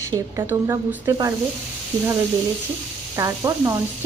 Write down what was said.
শেপটা তোমরা বুঝতে পারবে কিভাবে বেলেছি। তারপর ননস্টিক।